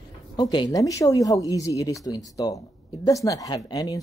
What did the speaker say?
Okay, let me show you how easy it is to install. It does not have any